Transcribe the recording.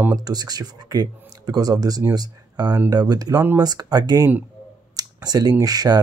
Mammoth to 64K because of this news. And with Elon Musk again selling his share.